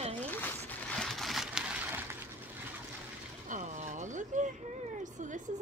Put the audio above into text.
Nice. Oh, look at her. So this is